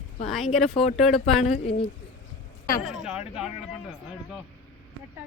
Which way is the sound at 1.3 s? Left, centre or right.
Left.